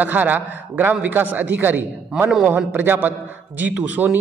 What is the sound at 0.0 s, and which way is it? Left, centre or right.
A man's voice, right.